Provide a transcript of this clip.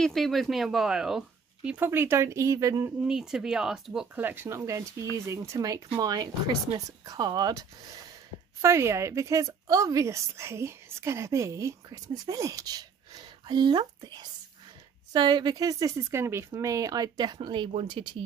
You've been with me a while, you probably don't even need to be asked what collection I'm going to be using to make my Christmas card folio, because obviously it's going to be Christmas Village. I love this. So because this is going to be for me, I definitely wanted to